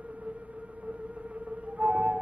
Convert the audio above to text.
(no speech)